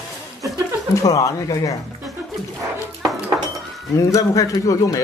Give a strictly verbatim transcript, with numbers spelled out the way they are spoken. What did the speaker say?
你瞅啥呢，小雪？你再不快吃，又又没。